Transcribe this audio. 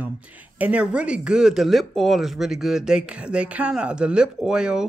And they're really good. The lip oil is really good. They kind of, the lip oil.